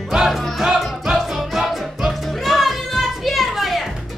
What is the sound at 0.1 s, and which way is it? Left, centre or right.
Music, centre.